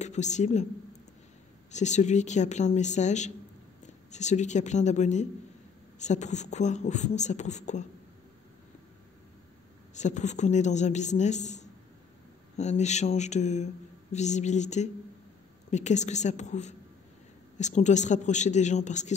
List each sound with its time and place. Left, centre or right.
0.0 s speech: left
1.7 s speech: left
9.9 s speech: left